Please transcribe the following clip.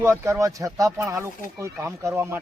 રજૂઆત કરવા છતાં પણ આ લોકો કોઈ કામ કરવા માટે.